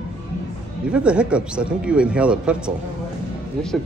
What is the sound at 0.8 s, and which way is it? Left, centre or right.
Speech, centre.